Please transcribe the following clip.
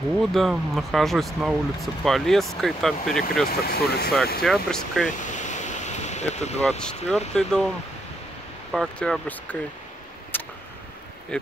Года. Нахожусь на улице Полесской, там перекресток с улицы Октябрьской. Это 24-й дом по Октябрьской.